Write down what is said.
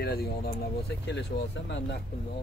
Keladigan odamlar bo'lsa, kelishib olsa, man naqd pulni.